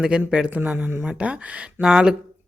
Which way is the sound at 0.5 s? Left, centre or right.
Right.